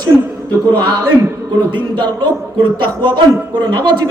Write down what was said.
তো কোনো আলেম, কোনো দিনদার লোক, কোনো তাকওয়াবান, কোনো নামাজি।